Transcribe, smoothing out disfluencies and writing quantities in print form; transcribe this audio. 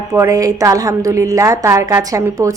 পরে এই তো আলহামদুলিল্লাহ তার কাছে আমি পৌঁছে।